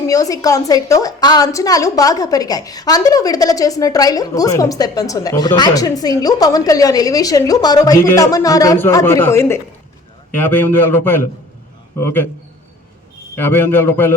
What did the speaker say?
Music concert తో ఆ అంచనాలు బాగా పెరిగాయి. అందులో విడుదల చేసిన trailer goose bumps తెప్పించింది. యాక్షన్ సీన్లు, పవన్ కళ్యాణ్ ఎలివేషన్లు, మరోవైపు తమన్నా అదిరిపోయింది. 58,000 రూపాయలు. ఓకే, 58,000 రూపాయలు.